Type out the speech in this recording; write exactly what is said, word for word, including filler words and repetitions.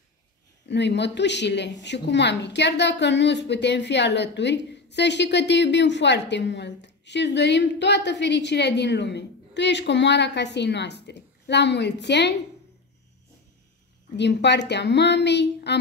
Noi, mătușile și cu mami, chiar dacă nu îți putem fi alături, să știi că te iubim foarte mult și îți dorim toată fericirea din lume. Tu ești comoara casei noastre. La mulți ani, din partea mamei, a